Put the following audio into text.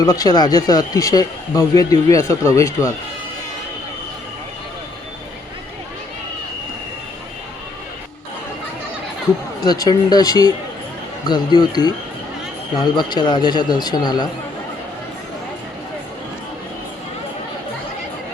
लालबागच्या राजाचं अतिशय भव्य दिव्य असं प्रवेशद्वार. खूप प्रचंड अशी गर्दी होती लालबागच्या राजाच्या दर्शनाला.